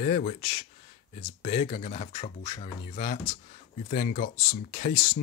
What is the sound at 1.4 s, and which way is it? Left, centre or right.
Speech, left.